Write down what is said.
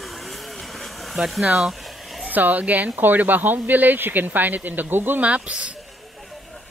But no. So again, Cordoba Home Village, you can find it in the Google Maps.